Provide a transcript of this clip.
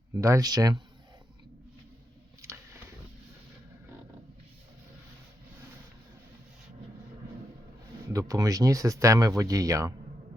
Далі. Допоміжні системи водія.